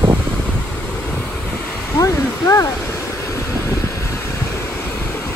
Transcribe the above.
What is that?